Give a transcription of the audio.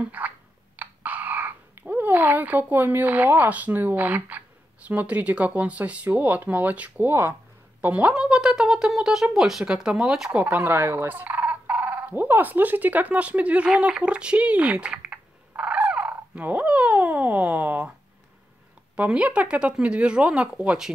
Ой, какой милашный он. Смотрите, как он сосет молочко. По-моему, вот это вот ему даже больше как-то молочко понравилось. О, слышите, как наш медвежонок урчит. О, по мне так этот медвежонок очень.